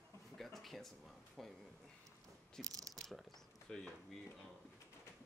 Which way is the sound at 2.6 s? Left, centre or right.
Right.